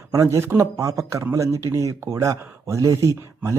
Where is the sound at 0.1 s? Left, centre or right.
Right.